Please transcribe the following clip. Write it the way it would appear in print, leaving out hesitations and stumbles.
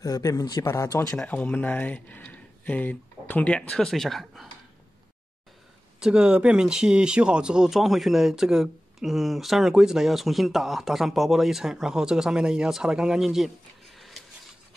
变频器把它装起来，我们来通电测试一下看。这个变频器修好之后装回去呢，这个散热硅脂呢要重新打，打上薄薄的一层，然后这个上面呢也要擦得干干净净。